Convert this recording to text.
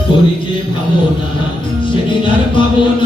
করি যে ভাবনা সেদিন আর পাবো না।